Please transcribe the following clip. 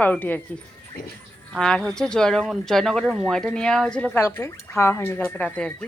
পাউরুটি আর কি। আর হচ্ছে জয়নগরের মোয়া, এটা নেওয়া হয়েছিল কালকে, খাওয়া হয়নি কালকে রাতে আর কি।